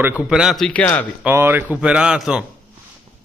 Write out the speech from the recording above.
Ho recuperato i cavi, ho recuperato.